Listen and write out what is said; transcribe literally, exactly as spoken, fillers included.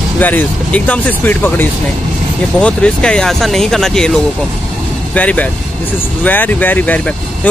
Very risk. एकदम से speed पकड़ी इसने, ये बहुत रिस्क है, ऐसा नहीं करना चाहिए लोगों को। Very bad, this is very very very bad.